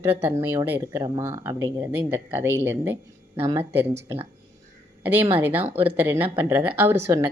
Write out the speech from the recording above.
தன்மையோடு இருக்கிறோமா அப்படிங்கிறது இந்த கதையிலேருந்து நம்ம தெரிஞ்சுக்கலாம். அதே மாதிரி தான் ஒருத்தர் என்ன பண்ணுறாரு, அவர் சொன்ன.